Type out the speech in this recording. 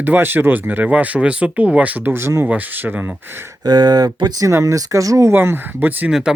Під ваші розміри, вашу висоту, вашу довжину, вашу ширину. По цінам не скажу вам, бо ціни там.